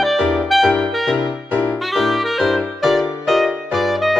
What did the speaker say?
(no speech)